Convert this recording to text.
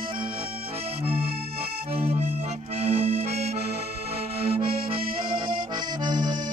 (no speech)